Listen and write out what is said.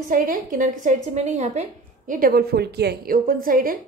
Side है, किनारे की साइड से मैंने यहाँ पे ये डबल फोल्ड किया है, ये ओपन साइड है।